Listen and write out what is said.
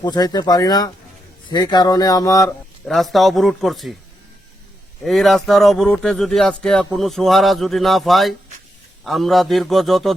পৌঁছাইতে পারি না, সেই কারণে আমার রাস্তা অবরোধ করছি। এই রাস্তার অবরোধে যদি আজকে কোনো সুহারা যদি না পাই, আমরা দীর্ঘ যত।